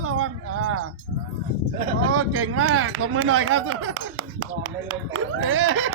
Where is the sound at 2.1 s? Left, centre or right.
Right.